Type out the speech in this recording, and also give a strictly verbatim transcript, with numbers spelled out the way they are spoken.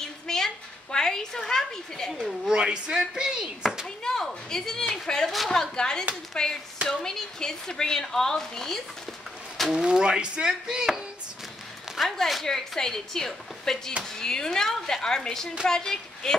Man, why are you so happy today? Rice and beans! I know. Isn't it incredible how God has inspired so many kids to bring in all these? Rice and beans! I'm glad you're excited too. But did you know that our mission project is